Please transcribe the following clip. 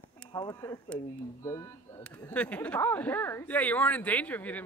How much hairspray do you use, baby? They borrowed yours. Yeah, you weren't in danger if you didn't.